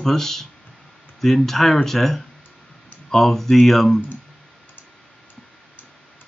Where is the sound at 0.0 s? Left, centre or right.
Centre.